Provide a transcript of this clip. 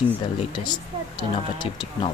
The latest innovative technology.